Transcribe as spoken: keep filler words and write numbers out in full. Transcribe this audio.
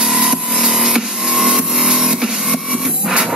(no speech)